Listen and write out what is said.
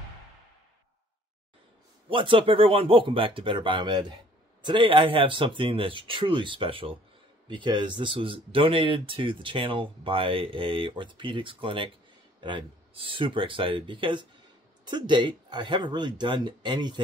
What's up, everyone? Welcome back to Better Biomed. Today I have something that's truly special because this was donated to the channel by a orthopedics clinic, and I'm super excited because to date I haven't really done anything.